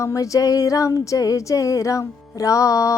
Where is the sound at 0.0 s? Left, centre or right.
Left.